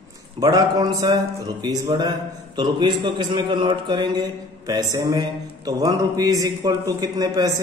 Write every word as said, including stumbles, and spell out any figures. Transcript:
बड़ा कौन सा है? रुपीज बड़ा है, तो रुपीज को किस में कन्वर्ट करेंगे? पैसे में। तो one rupees equal to कितने पैसे?